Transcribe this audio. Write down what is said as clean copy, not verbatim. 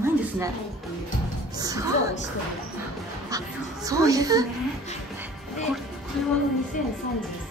ないんですね。すごい。あ、そういう。これは2033。